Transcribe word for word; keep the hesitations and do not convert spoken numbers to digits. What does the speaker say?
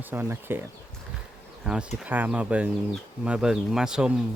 สะหวันนะเขต เฮาสิพามาเบิงมาเบิงมาชม.